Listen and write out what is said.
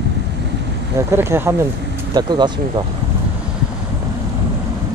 예, 그렇게 하면 될 것 같습니다.